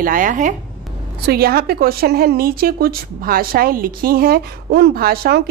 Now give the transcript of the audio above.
मिलाया है। सो यहाँ पे क्वेश्चन है, नीचे कुछ भाषाएं लिखी हैं, उन भाषाओं के।